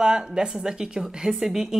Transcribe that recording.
Dessas daqui que eu recebi em